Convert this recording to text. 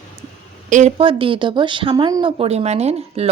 এরপর দিয়ে দেবো সামান্য পরিমাণের।